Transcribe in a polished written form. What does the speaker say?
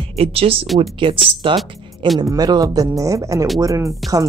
It just would get stuck in the middle of the nib and it wouldn't come